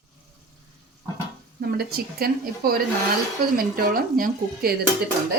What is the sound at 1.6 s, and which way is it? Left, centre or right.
Speech, right.